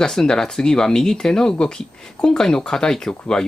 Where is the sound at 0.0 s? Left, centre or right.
Centre.